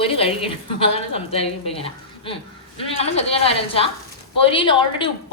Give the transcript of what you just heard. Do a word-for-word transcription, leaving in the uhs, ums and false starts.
പൊരി കഴിക്കണം, അതാണ് സംസാരിക്കുമ്പോൾ ഇങ്ങനെ. ഉം. ഉം, നമ്മൾ ശ്രദ്ധിക്കേണ്ട കാര്യം വെച്ചാൽ പൊരിയിൽ ഓൾറെഡി ഉപ്പ്.